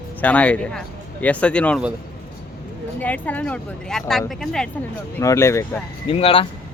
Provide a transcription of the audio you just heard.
ಚೆನ್ನಾಗೈತೆ. ಎಷ್ಟು ಸತಿ ನೋಡ್ಬೋದು? ಒಂದ್ ಎರಡ್ ಸಲ ನೋಡ್ಬೋದ್ರಿ. ಅರ್ಥ ಆಗ್ಬೇಕಂದ್ರೆ ಎರಡ್ ಸಲ ನೋಡ್ಬೇಕು. ನೋಡ್ಲೇಬೇಕು. ನಿಮ್ಗಣ?